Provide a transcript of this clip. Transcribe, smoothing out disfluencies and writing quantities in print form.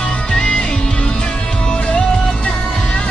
Thing you do tonight.